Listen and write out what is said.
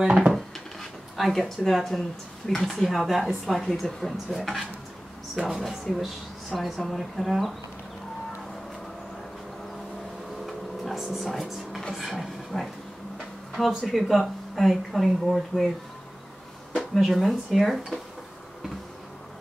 When I get to that, and we can see how that is slightly different to it. So let's see which size I want to cut out. That's the size, this side, right. Helps if you've got a cutting board with measurements here.